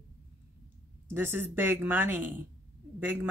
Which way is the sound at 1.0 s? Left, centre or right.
Centre.